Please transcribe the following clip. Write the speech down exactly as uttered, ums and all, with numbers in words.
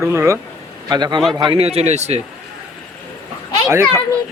দারুণ হলো। আর দেখো আমার ভাগ্নিও চলে এসেছে। আজকে।